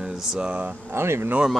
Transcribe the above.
Is I don't even know where my